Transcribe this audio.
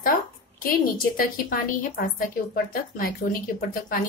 के नीचे तक ही पानी है, पास्ता के ऊपर तक, मैक्रोनी के ऊपर तक पानी।